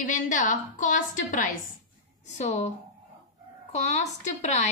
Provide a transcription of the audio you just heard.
Given the cost price. So cost price.